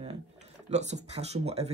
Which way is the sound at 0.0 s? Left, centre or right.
Right.